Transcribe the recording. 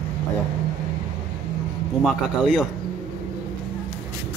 Aí, ó. Vou macaco ali, ó.